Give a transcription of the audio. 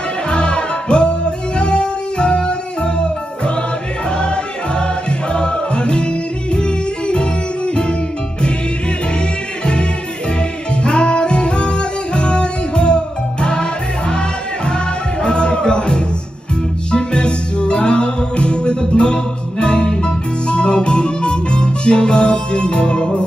Hody, hody, hody, ho. Hody, hody, hody, ho. Hee, hee, hee, hee. Howdy, howdy, howdy, ho. That's it, guys. She messed around with a bloke named Smokey. She loved, you know.